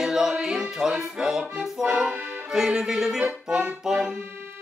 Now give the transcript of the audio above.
En 12, 14 får, trille, ville, vip, bum, bum.